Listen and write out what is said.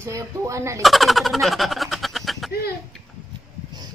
Suyop tuan na, lipstick na.